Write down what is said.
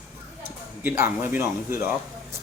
กินอ่างไว้พี่น้องซื่อๆดอก